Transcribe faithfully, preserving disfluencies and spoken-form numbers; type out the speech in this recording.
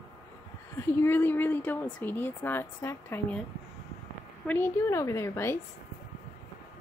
You really, really don't, sweetie. It's not snack time yet. What are you doing over there, Buzz?